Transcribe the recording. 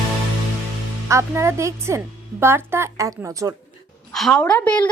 আপনারা দেখছেন বার্তা এক নজর। হাওড়া।